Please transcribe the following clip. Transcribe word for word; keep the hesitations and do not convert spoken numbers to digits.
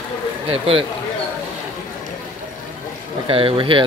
Okay, put it. Okay, we're here.